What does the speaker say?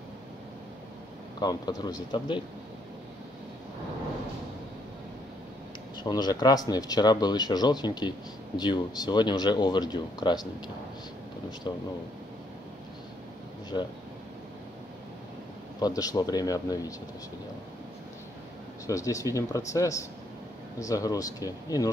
Пока он подгрузит update. Он уже красный, вчера был еще желтенький due, сегодня уже overdue, красненький. Потому что, ну, уже подошло время обновить это все дело. Все, здесь видим процесс загрузки и нужно.